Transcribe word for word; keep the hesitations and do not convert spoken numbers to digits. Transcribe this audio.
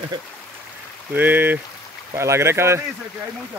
Sí, para la greca de... Dice que hay mucha.